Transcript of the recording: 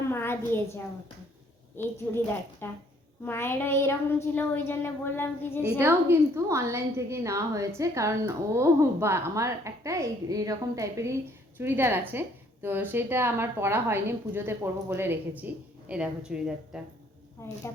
মা দিয়েছে আমাকে এই চুড়িদারটা। মায়েরও এইরকম ছিল, ওই জন্য বললাম কি যে এটাও কিন্তু অনলাইন থেকেই নেওয়া হয়েছে, কারণ ও বা আমার একটা এইরকম টাইপেরই চুড়িদার আছে, তো সেটা আমার পরা হয়নি, পুজোতে পরবো বলে রেখেছি। এই দেখো চুড়িদারটা। আর এটা।